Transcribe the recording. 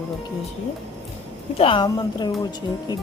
ઓળખીએ છીએ. મિત્ર, આ મંત્ર એવો છે કે.